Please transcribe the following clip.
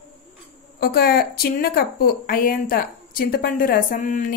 ఒక చిన్న కప్పు అయ్యేంత చింతపండు రసంని.